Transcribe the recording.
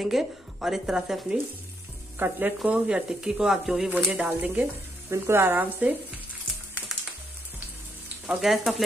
और इस तरह से अपनी कटलेट को या टिक्की को आप जो भी बोलिए डाल देंगे बिल्कुल आराम से। और गैस का फ्लेम।